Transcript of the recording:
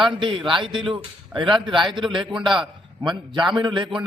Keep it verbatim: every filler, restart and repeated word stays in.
ఎలాంటి రాయితీలు ఎలాంటి రాయితీలు లేకుండా, మన్ జామీను లేకుండా.